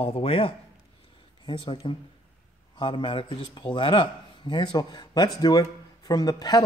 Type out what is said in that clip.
All the way up. Okay, so I can automatically just pull that up. Okay, so let's do it from the pedal.